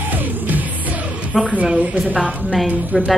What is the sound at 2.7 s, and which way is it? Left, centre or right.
Speech, right.